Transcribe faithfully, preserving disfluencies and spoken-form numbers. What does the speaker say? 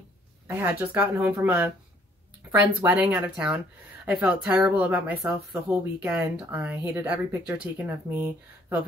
I had just gotten home from a friend's wedding out of town. I felt terrible about myself the whole weekend. I hated every picture taken of me. Felt